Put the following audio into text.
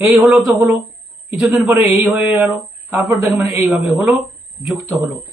এই হলো তো হলো, কিছুদিন পরে এই হয়ে গেল, তারপর দেখবেন এইভাবে হলো, যুক্ত হলো।